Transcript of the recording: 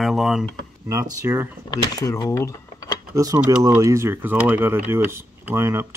Nylon nuts here, they should hold. This one will be a little easier because all I got to do is line up